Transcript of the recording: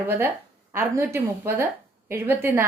60 630 74.